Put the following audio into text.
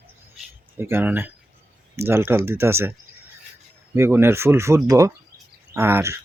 এই কারণে জাল টাল দিতেছে। বেগুনের ফুল ফুটবো আর।